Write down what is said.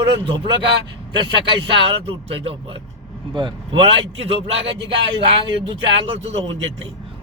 झोपलं का तर सकाळी 6लाच उठतोय झोपत. मला इतकी झोप लागायची का दुसऱ्या अंगावर सुद्धा होऊन देत नाही.